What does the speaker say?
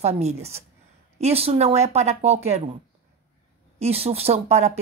Famílias. Isso não é para qualquer um. Isso são para